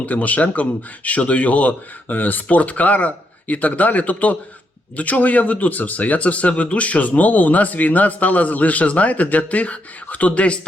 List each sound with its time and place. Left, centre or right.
0.0 s speech: left